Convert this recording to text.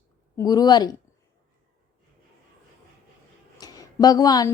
गुरुवारी. भगवान.